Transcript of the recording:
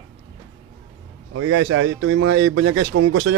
Okay guys, ito yung mga ibon niya guys. Kung gusto niyo